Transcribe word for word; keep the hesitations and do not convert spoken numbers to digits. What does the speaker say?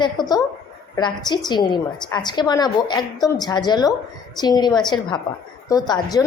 দেখো তো রাখছি চিংড়ি মাছ। আজকে বানাবো একদম ঝাঁঝালো চিংড়ি মাছের ভাপা। তো তার জন্য।